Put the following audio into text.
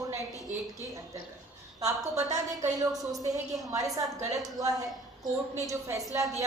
498 के अंतर्गत। तो आपको बता दें, कई लोग सोचते हैं कि हमारे साथ गलत हुआ है, कोर्ट ने जो फैसला दिया।